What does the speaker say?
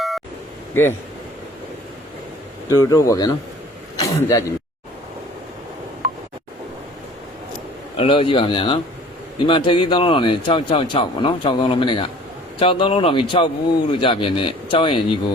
ကဲတူတူပေါ့ဗျာနော်။ကြကြည့်အလောကြည့်ပါခင်ဗျာနော်။ဒီမှာထိပ်သီး3လုံးတော်နဲ့666ပေါ့နော်6 3လုံးမိနစ်က6 3လုံးတော်ပြီး6ဘူးလို့ကြပြန်တဲ့6ရင်ကြီးကို။